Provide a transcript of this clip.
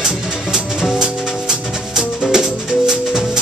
(no speech)